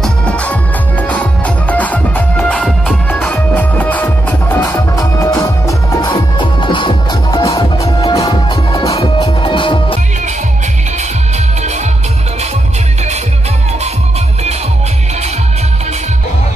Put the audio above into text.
(no speech)